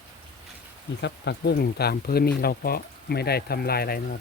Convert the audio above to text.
นี่ครับผักบุ้งตามพื้นนี่เราก็ไม่ได้ทำลายอะไรนะครับ